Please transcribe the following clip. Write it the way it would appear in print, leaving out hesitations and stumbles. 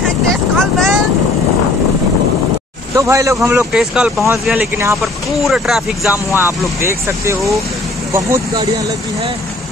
केशकाल में। तो भाई लोग हम लोग केशकाल पहुंच गए, लेकिन यहाँ पर पूरा ट्रैफिक जाम हुआ है, आप लोग देख सकते हो, बहुत गाड़ियां लगी हैं।